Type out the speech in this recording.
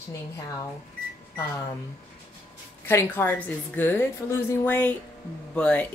How cutting carbs is good for losing weight, but